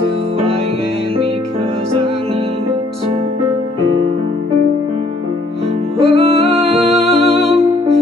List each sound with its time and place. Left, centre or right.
5.9 s music: right